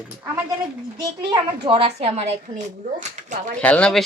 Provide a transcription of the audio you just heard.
আমার যেন দেখলেই আমার জ্বর আসে আমার এখন এগুলো। বাবা। খেলনা।